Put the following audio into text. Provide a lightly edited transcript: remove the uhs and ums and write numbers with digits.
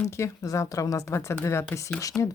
Завтра у нас 29 січня.